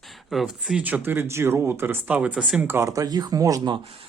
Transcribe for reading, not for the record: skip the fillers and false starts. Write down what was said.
В ці 4G роутери ставиться сім-карта, їх можна.